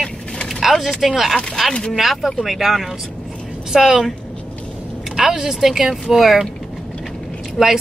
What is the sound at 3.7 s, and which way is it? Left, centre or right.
Speech, centre.